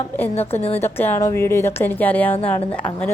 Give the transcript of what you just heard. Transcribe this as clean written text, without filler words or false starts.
എന്നൊക്കെ, നിങ്ങൾ ഇതൊക്കെയാണോ വീഡിയോ, ഇതൊക്കെ എനിക്കറിയാവുന്നതാണെന്ന് അങ്ങനെ.